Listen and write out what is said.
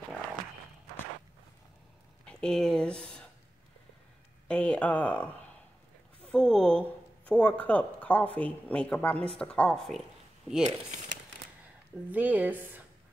Is a full 4-cup coffee maker by Mr. Coffee. Yes. This